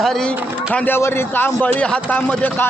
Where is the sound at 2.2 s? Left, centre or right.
Left.